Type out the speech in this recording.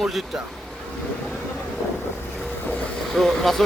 মসজিদটা। তো রাসূল।